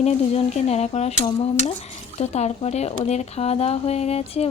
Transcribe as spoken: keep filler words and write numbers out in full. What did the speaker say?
দুজনকে ন্যাড়া করা সম্ভব না। তো তারপরে ওদের খাওয়া দাওয়া হয়ে গেছে।